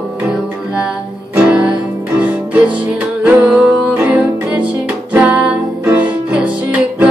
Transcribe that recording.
Your life? Did she love you? Did she try? Here she